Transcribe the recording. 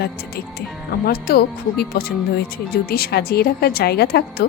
লাগছে দেখতে, আমার তো খুবই পছন্দ হয়েছে। যদি সাজিয়ে রাখার জায়গা থাকতো।